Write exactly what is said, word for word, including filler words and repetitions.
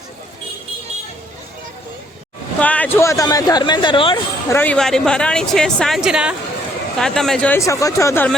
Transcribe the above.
તો આ જુઓ તમે, ધર્મેન્દ્ર રોડ રવિવારી ભરાણી છે સાંજના. તો આ તમે જોઈ શકો છો ધર્મેન્દ્ર.